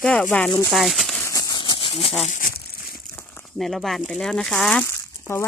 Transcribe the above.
ก็หว่านลงไป นะคะ แม่เราหว่านไปแล้วนะคะ เพราะว่า